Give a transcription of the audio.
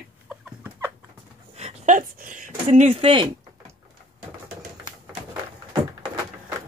It's a new thing.